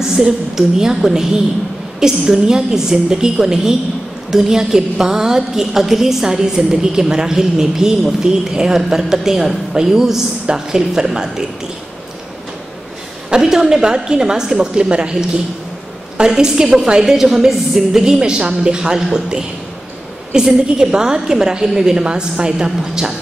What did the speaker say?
सिर्फ दुनिया को नहीं, इस दुनिया की ज़िंदगी को नहीं, दुनिया के बाद की अगली सारी ज़िंदगी के मराहिल में भी मुफीद है और बरकतें और फयूज़ दाखिल फरमा देती है। अभी तो हमने बात की नमाज के मुख्तलिफ मराहिल की और इसके वो फ़ायदे जो हमें ज़िंदगी में शामिल हाल होते हैं। इस ज़िंदगी के बाद के मराहिल में भी नमाज फ़ायदा पहुँचाती।